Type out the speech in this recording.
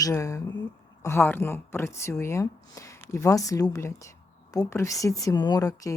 Гарно працює і вас люблять. Попри всі ці мороки.